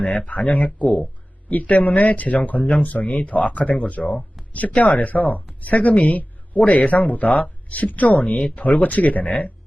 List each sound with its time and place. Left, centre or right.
0.0 s speech: left